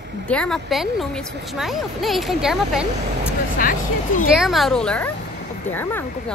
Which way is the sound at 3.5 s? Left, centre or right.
Left.